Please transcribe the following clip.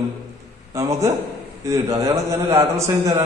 നമുക്ക് ഇത് കിട്ടും. അതേ കണക്ക് തന്നെ ലാറ്ററൽ സ്ട്രെങ്ത്.